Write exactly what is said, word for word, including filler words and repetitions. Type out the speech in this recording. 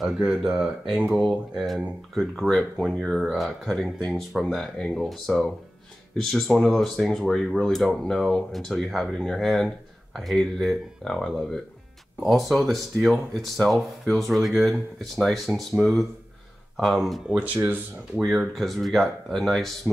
a good uh, angle and good grip when you're uh, cutting things from that angle. So it's just one of those things where you really don't know until you have it in your hand. I hated it, now I love it. Also, the steel itself feels really good. It's nice and smooth, um, which is weird because we got a nice smooth